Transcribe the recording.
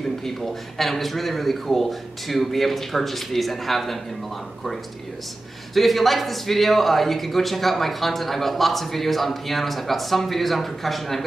People, and it was really, really cool to be able to purchase these and have them in Milan Recording Studios. So if you liked this video, you can go check out my content. I've got lots of videos on pianos, I've got some videos on percussion, and I'm